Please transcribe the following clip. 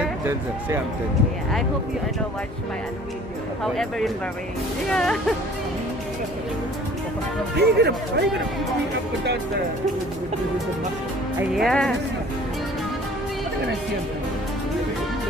Denzel, say I'm Denzel. Yeah, I hope you watch my video. However in Bahrain. Yeah. Are you gonna put me up without the muscle? Yeah. What can I see?